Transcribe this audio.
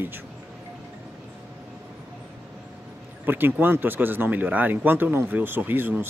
Porque enquanto as coisas não melhorarem, enquanto eu não ver o sorriso